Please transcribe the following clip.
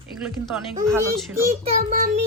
এগুলো কিন্তু অনেক ভালো ছিল।